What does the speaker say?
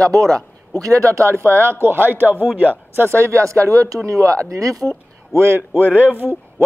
Tabora. Ukileta taarifa yako haitavuja. Sasa hivi askari wetu ni waadilifu, werevu.